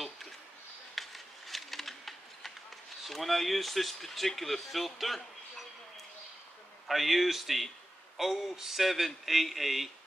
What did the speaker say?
So when I use this particular filter, I use the 07AA